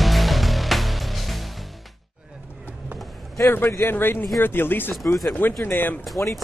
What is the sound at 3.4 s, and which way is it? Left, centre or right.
Speech, left.